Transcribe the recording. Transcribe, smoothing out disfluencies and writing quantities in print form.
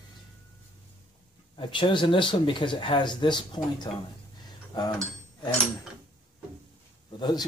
I've chosen this one because it has this point on it. And for those